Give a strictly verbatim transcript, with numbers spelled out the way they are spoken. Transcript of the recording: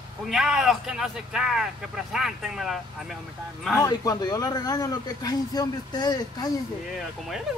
Cuñados, que no sé qué, que preséntenme. A mí me caen mal. No, y cuando yo la regaño, lo que cállense, hombre, ustedes, cállense. Sí, como él.